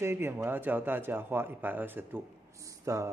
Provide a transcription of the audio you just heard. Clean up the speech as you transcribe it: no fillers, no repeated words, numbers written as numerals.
这边我要教大家画120度的。